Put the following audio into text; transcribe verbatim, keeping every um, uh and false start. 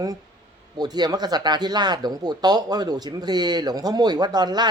ปู่เทียมวัดกษัตราธิราชหลวงปู่โต๊ะวัดประดู่ฉิมพลีหลวงพ่อมุ้ยวัดดอนลาด